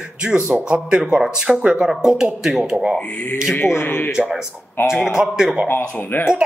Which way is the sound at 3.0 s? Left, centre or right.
Left.